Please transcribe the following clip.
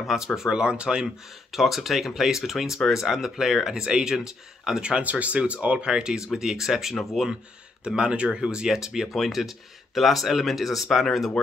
Hotspur for a long time. Talks have taken place between Spurs and the player and his agent, and the transfer suits all parties with the exception of one, the manager, who is yet to be appointed. The last element is a spanner in the works.